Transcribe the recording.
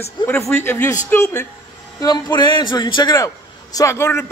But if you're stupid, then I'm gonna put hands on you. Check it out. So I go to the